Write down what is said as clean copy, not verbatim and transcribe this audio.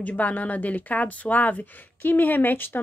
De banana delicado, suave, que me remete também.